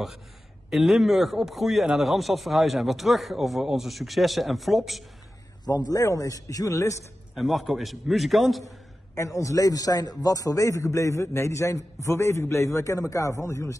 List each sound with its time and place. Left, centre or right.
0.7 s speech: centre
5.7 s a man's voice: left
7.3 s speech: centre
9.1 s a man's voice: left